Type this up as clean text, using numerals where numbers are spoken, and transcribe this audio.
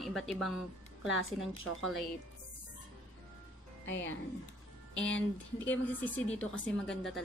Iba't ibang klase ng chocolates. Ayan. And hindi kayo magsisisi dito kasi maganda talaga.